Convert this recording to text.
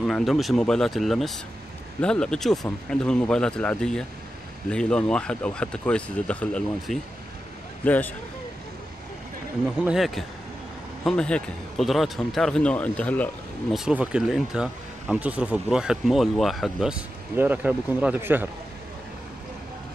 ما عندهمش الموبايلات اللمس لهلا، بتشوفهم عندهم الموبايلات العادية اللي هي لون واحد، أو حتى كويس إذا دخل الألوان فيه. ليش؟ انه هم هيك، هم هيك قدراتهم. تعرف انه انت هلا مصروفك اللي انت عم تصرفه بروحة مول واحد بس، غيرك هاي بيكون راتب شهر.